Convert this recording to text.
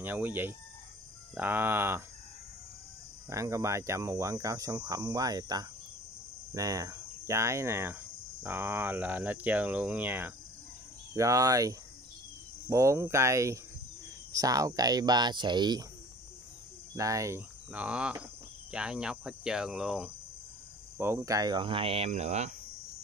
Nha quý vị. Đó, bán có 300 mà quảng cáo sản phẩm quá vậy ta. Nè, trái nè, đó là hết trơn luôn nha. Rồi 4 cây, 6 cây 3 xị. Đây, nó trái nhóc hết trơn luôn. 4 cây còn hai em nữa.